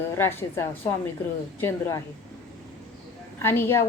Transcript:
राशीचा स्वामी ग्रह चंद्र आहे आणि या.